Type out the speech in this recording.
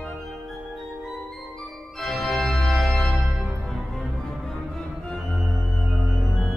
(no speech)